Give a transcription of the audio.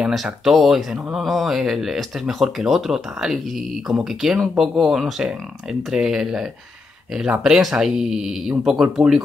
A ese actor, y dicen: "No, no, no, este es mejor que el otro", tal, y como que quieren un poco, no sé, entre la prensa y un poco el público.